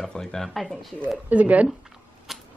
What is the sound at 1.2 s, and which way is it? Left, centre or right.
Speech, right.